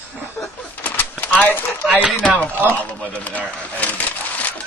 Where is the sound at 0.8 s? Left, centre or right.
Left.